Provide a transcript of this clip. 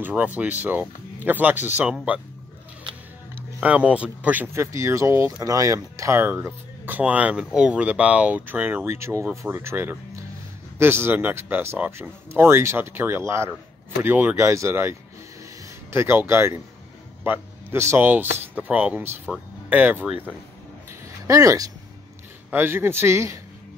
Roughly, so it flexes some, but I am also pushing 50 years old and I am tired of climbing over the bow trying to reach over for the trailer. This is the next best option. Or I used to have to carry a ladder for the older guys that I take out guiding. But this solves the problems for everything. Anyways, as you can see,